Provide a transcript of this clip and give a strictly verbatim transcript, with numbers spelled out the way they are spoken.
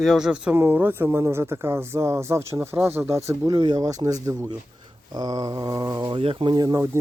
Я вже в цьому уроці, у мене вже така за- завчена фраза, да, цибулю я вас не здивую. А, як мені на одній